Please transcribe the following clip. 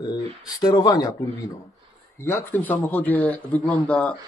sterowania turbiną. Jak w tym samochodzie wygląda